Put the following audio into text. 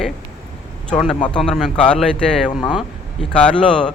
చూడండి, మొత్తం అందరం మేము కారులో అయితే ఉన్నాం. ఈ కారులో.